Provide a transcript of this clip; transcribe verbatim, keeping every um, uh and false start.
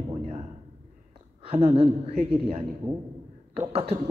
뭐냐? 하나는 획일이 아니고 똑같은.